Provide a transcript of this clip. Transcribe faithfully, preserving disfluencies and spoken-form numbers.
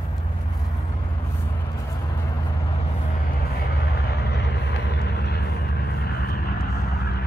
(no speech)